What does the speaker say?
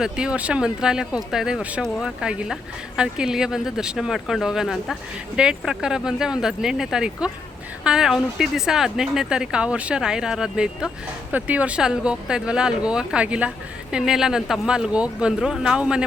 ಪ್ರತಿ ವರ್ಷ ಮಂತ್ರಾಲಯಕ್ಕೆ ಹೋಗ್ತಾಯಿದ್ದೆ, ಈ ವರ್ಷ ಹೋಗೋಕ್ಕಾಗಿಲ್ಲ. ಅದಕ್ಕೆ ಇಲ್ಲಿಗೆ ಬಂದು ದರ್ಶನ ಮಾಡ್ಕೊಂಡು ಹೋಗೋಣ ಅಂತ. ಡೇಟ್ ಪ್ರಕಾರ ಬಂದರೆ ಒಂದು 18ನೇ ತಾರೀಕು. ಆದರೆ ಅವ್ನು ಹುಟ್ಟಿದ ದಿವಸ 18ನೇ ತಾರೀಕು. ಆ ವರ್ಷ ರಾಯರ ಆರಾಧನೆ ಇತ್ತು. ಪ್ರತಿ ವರ್ಷ ಅಲ್ಲಿಗೆ ಹೋಗ್ತಾ ಇದ್ವಲ್ಲ, ಅಲ್ಲಿಗೆ ಹೋಗೋಕ್ಕಾಗಿಲ್ಲ. ನಿನ್ನೆ ಎಲ್ಲ ನನ್ನ ತಮ್ಮ ಅಲ್ಲಿಗೆ ಹೋಗಿ ಬಂದರು. ನಾವು ಮೊನ್ನೆ.